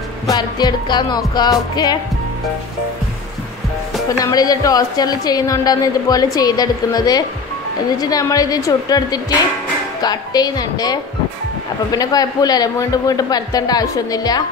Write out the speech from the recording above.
പരത്തിയെടുക്കാൻ നോക്കാം. ഓക്കെ, അപ്പം നമ്മളിത് ടോസ്റ്ററിൽ ചെയ്യുന്നതുകൊണ്ടാണ് ഇതുപോലെ ചെയ്തെടുക്കുന്നത്. എന്നിട്ട് നമ്മളിത് ചുട്ടെടുത്തിട്ട് കട്ട് ചെയ്യുന്നുണ്ട്. അപ്പം പിന്നെ കുഴപ്പമില്ലല്ലോ, വീണ്ടും വീണ്ടും പരത്തേണ്ട ആവശ്യമൊന്നുമില്ല.